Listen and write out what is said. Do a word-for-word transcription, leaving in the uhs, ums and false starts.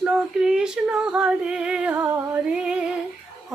Krishna Hare Hare.